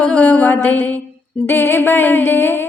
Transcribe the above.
जोगवा they, they by they.